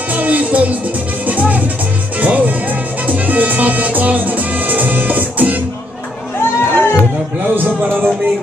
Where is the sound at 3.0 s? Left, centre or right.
Right.